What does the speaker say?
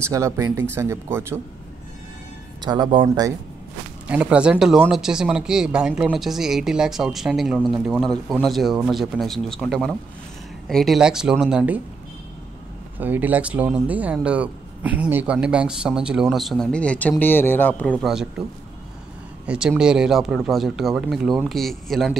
గల పెయింటింగ్స్ అని చెప్పుకోవచ్చు, చాలా బాగుంటాయి. And present loan వచ్చేసి మనకి బ్యాంక్ లోన్ వచ్చేసి 80 lakhs out standing loan ఉందండి. ఓనర్ చెప్పిన విషయం చూసుకుంటే మనం 80 lakhs loan ఉందండి. సో 80 lakhs loan ఉంది. అండ్ మీకు అన్ని బ్యాంక్స్ సంబంధించి లోన్ వస్తుందండి. ఇది HMDA RERA approved project. HMDA RERA approved project కాబట్టి మీకు లోన్కి ఎలాంటి